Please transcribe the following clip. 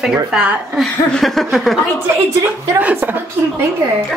Finger fat. It didn't fit on his fucking finger.